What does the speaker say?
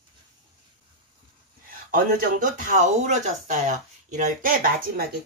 어느 정도 다 어우러졌어요. 이럴 때 마지막에